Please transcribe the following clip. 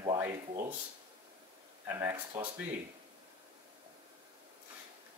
Y equals mx plus b.